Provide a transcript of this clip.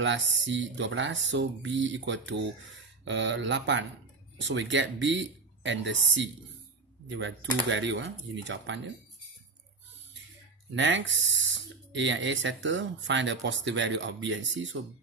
C 12, so B equal to 8. So we get B and the C. There were two value. Ini jawapannya. Next, A and A settle. Find the positive value of B and C. So